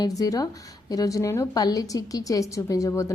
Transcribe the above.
80. ఈరోజు నేను పల్లి చిక్కీ చేసి చూపించబోతున్నాను.